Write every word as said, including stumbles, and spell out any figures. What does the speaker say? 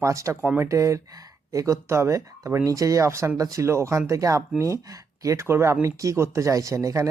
পাঁচটা কমেন্টের এ করতে হবে। তারপর নিচে যে অপশানটা ছিল ওখান থেকে আপনি ক্রিয়েট করবে আপনি কি করতে চাইছেন এখানে।